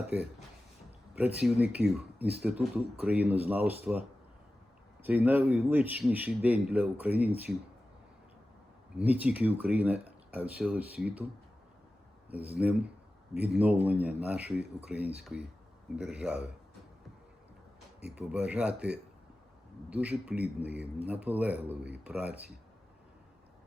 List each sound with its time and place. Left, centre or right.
0.1 s a man's voice: centre
5.0 s a man's voice: centre
9.0 s speech: centre
12.3 s speech: centre
18.0 s speech: centre